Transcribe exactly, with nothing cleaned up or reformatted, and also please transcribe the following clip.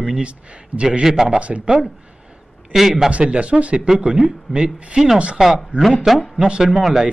Communiste dirigé par Marcel Paul. Et Marcel Dassault, c'est peu connu, mais financera longtemps non seulement la